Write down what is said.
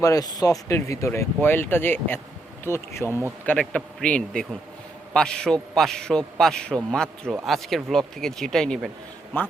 এবারে সফটের ভিতরে কয়েলটা যে এত চমৎকার একটা প্রিন্ট দেখুন। 500 500 500 মাত্র। আজকের ভ্লগ থেকে যেটাই নেবেন মাত্র।